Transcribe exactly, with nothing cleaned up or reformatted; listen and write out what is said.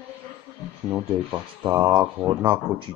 No dej, tak, hodná kočička.